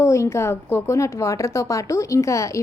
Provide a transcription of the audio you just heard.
ఇంకా కోకోనట్ వాటర్తో పాటు ఇంకా.